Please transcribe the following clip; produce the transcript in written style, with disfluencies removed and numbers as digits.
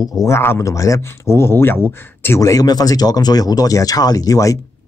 好啱啊，同埋咧好好有條理咁樣分析咗，咁所以好多謝阿 Charlie 呢位。